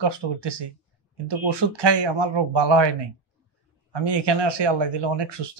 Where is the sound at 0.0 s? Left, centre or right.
Right.